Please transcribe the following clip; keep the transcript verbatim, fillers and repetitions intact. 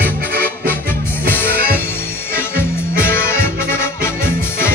(no speech)